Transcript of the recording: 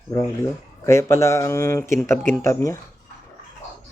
Grabe oh. Kaya pala ang kintab-kintab niya.